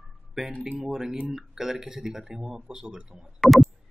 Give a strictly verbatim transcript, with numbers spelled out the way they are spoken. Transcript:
Painting वो रंगीन colour कैसे दिखाते हैं वो आपको शो करता हूँ आज।